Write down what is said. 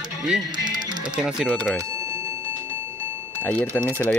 Y este no sirve otra vez. Ayer también se le había